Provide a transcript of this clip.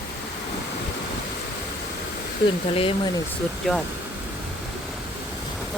คลื่นทะเลมื้อนี้สุดยอด